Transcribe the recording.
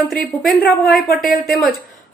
મંત્રી ભૂપેન્દ્રભાઈ પટેલ તેમજ